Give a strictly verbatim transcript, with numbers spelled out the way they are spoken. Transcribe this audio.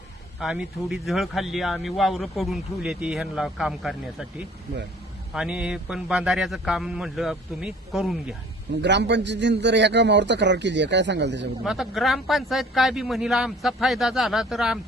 आम्ही थोडी झळ खाल्ली, आम्ही वावरं पडून ठेवले ती ह्यांना काम करण्यासाठी. बर. आणि पण बांधाऱ्याचं काम म्हणलं तुम्ही करून घ्या. मग ग्रामपंचायतीने तर ह्या कामावर तक्रार केली आहे, काय सांगाल त्याच्याबद्दल? मग आता ग्रामपंचायत काय बी म्हणीला, आमचा फायदा झाला तर आम.